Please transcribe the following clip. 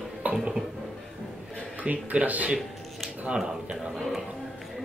このクイックラッシュカーラーみたいな名前かな。